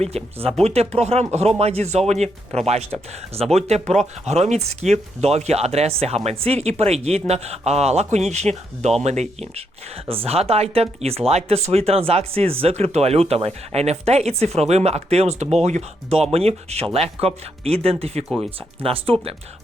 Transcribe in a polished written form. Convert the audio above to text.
Забудьте про громадізовані, пробачте, забудьте про громіздкі довгі адреси гаманців і перейдіть на лаконічні домени інш. Згадайте і зладьте свої транзакції з криптовалютами, NFT і цифровими активами з допомогою доменів, що легко ідентифікуються. Наступне.